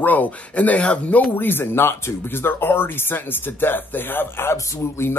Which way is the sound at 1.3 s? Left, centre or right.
Left.